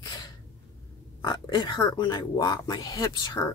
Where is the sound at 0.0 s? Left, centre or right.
Centre.